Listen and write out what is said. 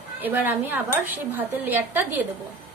এবার আমি আবার সেই ভাতের লেয়ারটা দিয়ে দেবো।